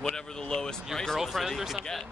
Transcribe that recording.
Whatever the lowest price was that he could get.